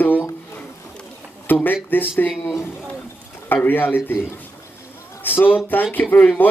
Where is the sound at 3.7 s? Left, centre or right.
Left.